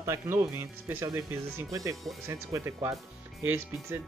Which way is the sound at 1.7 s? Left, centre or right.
Right.